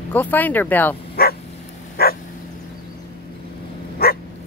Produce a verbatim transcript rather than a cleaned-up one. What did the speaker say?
Go find her, Belle.